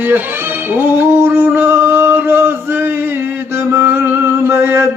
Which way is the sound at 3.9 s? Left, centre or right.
Right.